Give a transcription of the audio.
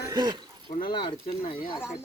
कोणाला अडचण नाही अशा.